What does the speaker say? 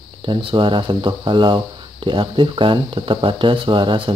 Dan suara sentuh. Kalau diaktifkan tetap ada suara sentuh.